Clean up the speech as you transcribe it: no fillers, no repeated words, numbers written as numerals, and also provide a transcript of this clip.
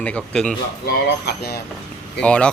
นี่ก็กึ่ง ล้อขัดเนี่ยครับ อ๋อล้อ